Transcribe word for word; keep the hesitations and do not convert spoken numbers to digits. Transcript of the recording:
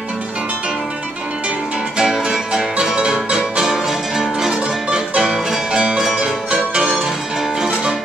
(no speech)